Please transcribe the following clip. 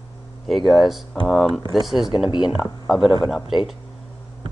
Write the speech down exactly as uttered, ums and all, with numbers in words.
Hey guys, um, this is gonna be an, a bit of an update.